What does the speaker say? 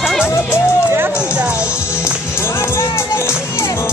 Yeah, she does.